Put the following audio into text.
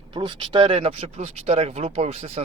Plus 4, no przy plus 4 w Lupo już system.